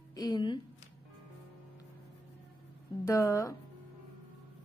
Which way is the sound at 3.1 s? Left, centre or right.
Centre.